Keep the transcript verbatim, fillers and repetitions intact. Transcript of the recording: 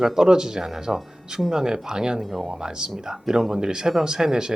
떨어지지 않아서 숙면에 방해하는 경우가 많습니다. 이런 분들이 새벽 세, 네 시에.